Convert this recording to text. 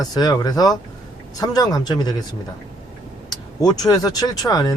않았어요. 그래서 3점 감점이 되겠습니다. 5초에서 7초 안에.